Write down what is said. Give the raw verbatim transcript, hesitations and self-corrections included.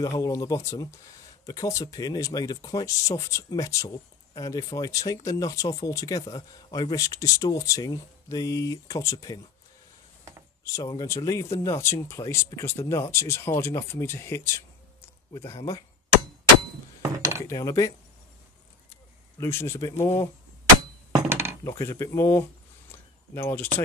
The hole on the bottom. The cotter pin is made of quite soft metal, and if I take the nut off altogether, I risk distorting the cotter pin. So I'm going to leave the nut in place because the nut is hard enough for me to hit with the hammer. Knock it down a bit, loosen it a bit more, knock it a bit more. Now I'll just take